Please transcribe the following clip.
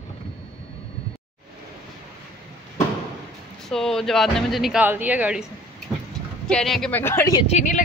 सो जवाद ने मुझे निकाल दिया गाड़ी से, कह रहे हैं कि मैं गाड़ी अच्छी नहीं लग।